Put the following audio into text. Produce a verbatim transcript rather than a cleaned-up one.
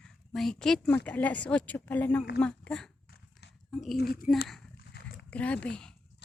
Mahigit mag alas otso pala ng umaga. Ang init na. Grabe.